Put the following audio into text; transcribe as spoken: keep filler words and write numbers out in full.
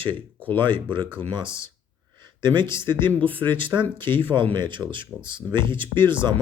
Şey kolay bırakılmaz. Demek istediğim, bu süreçten keyif almaya çalışmalısın ve hiçbir zaman.